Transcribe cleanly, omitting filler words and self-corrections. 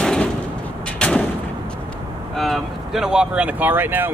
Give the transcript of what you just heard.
I'm going to walk around the car right now.